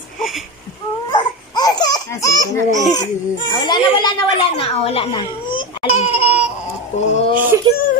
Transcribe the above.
Ah, sige na. Ah, wala na, wala na, wala na. Oh, wala na. Opo.